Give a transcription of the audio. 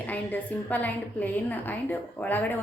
And simple and plain and ಒಳಗಡೆ.